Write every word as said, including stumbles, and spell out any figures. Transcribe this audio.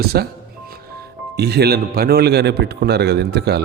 తెలుసా? ఈ వీళ్ళను పనివాళ్ళుగానే పెట్టుకున్నారు కదా ఇంతకాలం.